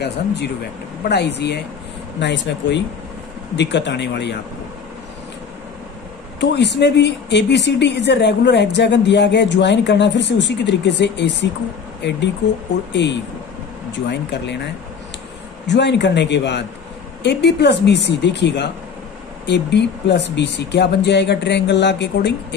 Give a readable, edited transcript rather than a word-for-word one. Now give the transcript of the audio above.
Sum zero vector. बड़ा easy है ना, इसमें कोई दिक्कत आने वाली आपको। तो इसमें भी ABCD is a regular hexagon दिया गया, ज्वाइन करना फिर से उसी के तरीके से AC को, AD को और AE को ज्वाइन कर लेना है। ज्वाइन करने के बाद AB plus BC, देखिएगा AB plus BC क्या बन जाएगा ट्रायंगल लॉ के अकॉर्डिंग?